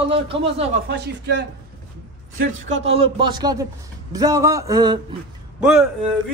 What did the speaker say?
Qilmasin ag'a, фальшивка sertifikat olib boshqa deb biza ag'a bu.